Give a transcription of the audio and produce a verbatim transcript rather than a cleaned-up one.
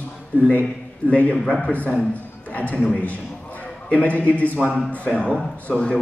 La- layer represents the attenuation. Imagine if this one fell, so there.